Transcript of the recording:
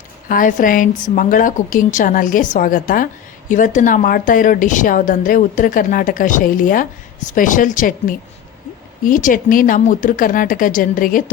Hi friends, ಮಂಗಳ cooking ಚಾನಲ್ಗೆ ಸ್ವಾಗತ. ಇವತ್ತು ನಾ ಮಾಡ್ತಾ ಇರೋ ಡಿಶ್ ಯಾವುದಂದರೆ ಉತ್ತರ ಕರ್ನಾಟಕ ಶೈಲಿಯ ಸ್ಪೆಷಲ್ ಚಟ್ನಿ. ಈ ಚಟ್ನಿ ನಮ್ಮ ಉತ್ತರ ಕರ್ನಾಟಕ ಜನರಿಗೆ.